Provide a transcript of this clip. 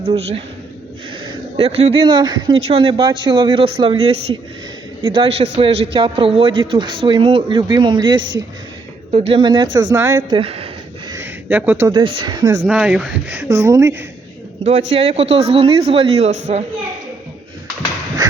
Дуже. Як людина нічого не бачила, виросла в лісі і далі своє життя проводить у своєму любимому лісі, то для мене це, знаєте, як ото десь, не знаю, з луни. Доць, я як ото з луни звалилася.